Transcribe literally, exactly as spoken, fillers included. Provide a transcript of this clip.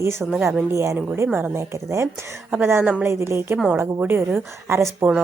Please ഒന്ന് comment ചെയ്യാനും കൂടി മറന്നേക്കരുതേ. അപ്പോൾ അതാ നമ്മൾ ഇതിലേക്ക് മുളക് പൊടി ഒരു അര സ്പൂണോളം.